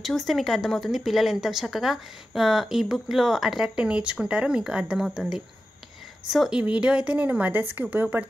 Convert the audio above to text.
చూస్తే మీకు అర్థమవుతుంది పిల్లలు ఎంత చక్కగా ఈ బుక్లో అట్రాక్ట్ నేర్చుకుంటారో మీకు అర్థమవుతుంది. సో ఈ వీడియో అయితే నేను మదర్స్కి ఉపయోగపడుతుంది.